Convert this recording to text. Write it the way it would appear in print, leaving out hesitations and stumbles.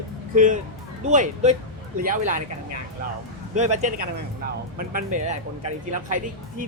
คือด้วยระยะเวลาในการทำงานของเรา ด้วย budget ในการทำงานของเรา มันเป็นหลายๆคนกันจริงๆแล้วใครที่